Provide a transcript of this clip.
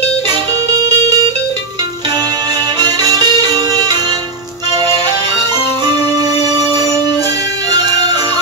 (no speech)